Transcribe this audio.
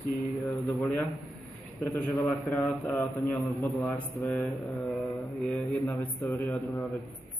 Dovolia, pretože veľakrát, a to nie len v modelárstve, je jedna vec teória a druhá vec.